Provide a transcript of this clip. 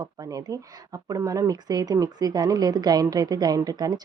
పప్పు అనేది. అప్పుడు మనం మిక్సీ అయితే మిక్సీ కానీ, లేదు గ్రైండర్ అయితే గ్రైండర్ కానీ.